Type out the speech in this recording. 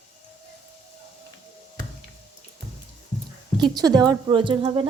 কিচ্ছু দেওয়ার প্রয়োজন হবে না।